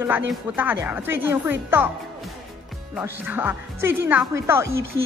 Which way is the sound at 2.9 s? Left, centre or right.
Centre.